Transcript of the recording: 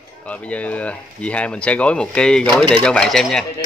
Rồi bây giờ dì hai mình sẽ gói một cái gói để cho bạn xem nha.